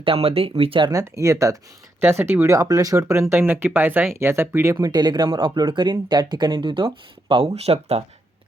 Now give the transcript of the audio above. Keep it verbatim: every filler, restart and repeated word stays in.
त्यामध्ये विचारण्यात येतात. त्यासाठी व्हिडिओ आपल्याला शेवटपर्यंत नक्की पाहायचा आहे. याचा P D F मी टेलिग्रामवर अपलोड करीन, त्या ठिकाणी तुम्ही तो पाहू शकता.